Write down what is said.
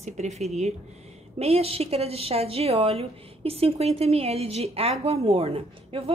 Se preferir, meia xícara de chá de óleo e 50 ml de água morna. Eu vou